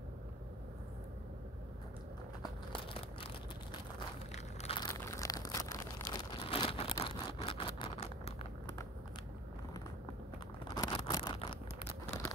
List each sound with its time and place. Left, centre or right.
2.7 s crumpling: left
4.3 s crushing: left
4.9 s crumpling: centre
10.7 s a sound: centre